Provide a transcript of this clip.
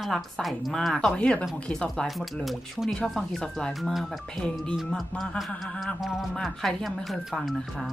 ารักใสมาก ต่อไปที่เหลือเป็นของ Kiss of Life หมดเลย ช่วงนี้ชอบฟัง Kiss of Life มากแบบเพลงดีมากมากมากมากใครที่ยังไม่เคยฟังนะคะ